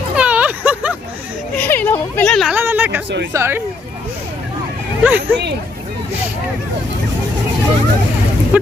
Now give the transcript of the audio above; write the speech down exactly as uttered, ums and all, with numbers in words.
நம்ம பிள்ளை நல்லா தானே. சாரி.